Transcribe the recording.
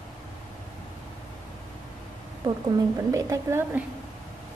Bột của mình vẫn bị tách lớp này.